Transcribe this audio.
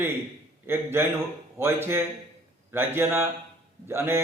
એક જૈન હોય છે રાજ્યના અને.